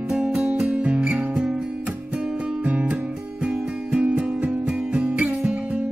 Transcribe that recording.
(no speech)